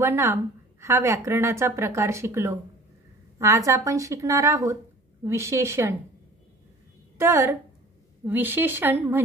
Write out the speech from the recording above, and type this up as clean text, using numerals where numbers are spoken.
सर्वनाम हा व्याकरणाचा प्रकार शिकलो. आज आपण शिकणार आहोत विशेषण. तर विशेषण.